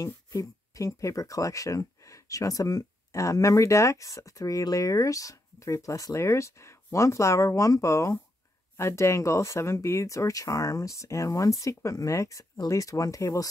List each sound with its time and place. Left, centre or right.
0.0 s speech: left